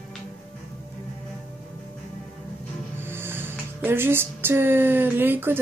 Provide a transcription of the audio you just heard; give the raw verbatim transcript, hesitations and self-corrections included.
Il y a juste euh, l'hélico.